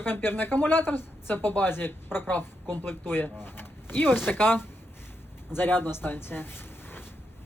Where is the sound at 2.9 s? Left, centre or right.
Left.